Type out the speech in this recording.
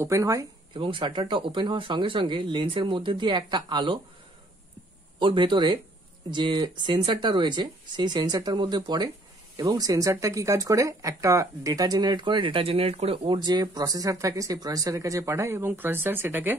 Open হয় এবং শাটারটা open হওয়ার সঙ্গে সঙ্গে লেন্সের মধ্যে দিয়ে একটা আলো ওর ভেতরে যে সেন্সারটা রয়েছে সেই সেন্সারটার মধ্যে পড়ে এবং সেন্সারটা কি কাজ করে, একটা ডেটা জেনারেট করে। ডেটা জেনারেট করে ওর যে প্রসেসর থাকে সেই প্রসেসরের কাছে পাঠায় এবং প্রসেসর সেটাকে।